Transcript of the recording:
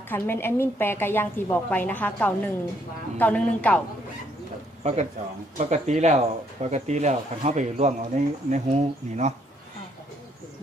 คันแม่นแอดมินแปลก็อย่างที่บอกไปนะคะ91 9119 ปกติแล้วคันเฮาไปล่วงเอาในหูนี่เนาะ